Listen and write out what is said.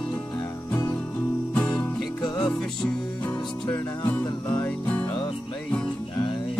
Now, kick off your shoes, turn out the light, love me tonight.